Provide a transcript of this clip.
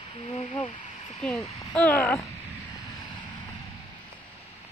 Look how freaking, ugh.